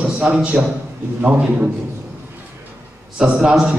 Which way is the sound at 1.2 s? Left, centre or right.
Right.